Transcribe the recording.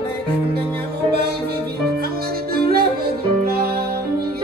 Nga ñaanu baay Vivi, xam nga ni du la bëgg la.